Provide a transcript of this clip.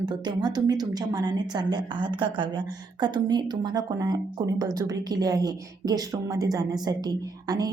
तेव्हा तुम्ही तुमच्या मनाने चालले आहात का काव्या, का तुम्हाला कोणी बळजबरी केली आहे गेस्ट रूममध्ये जाण्यासाठी? आणि